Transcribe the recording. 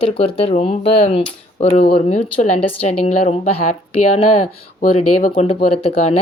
ஒருத்தருக்கு ஒருத்தர் ரொம்ப ஒரு மியூச்சுவல் அண்டர்ஸ்டாண்டிங்கில் ரொம்ப ஹாப்பியான ஒரு டேவை கொண்டு போகிறதுக்கான.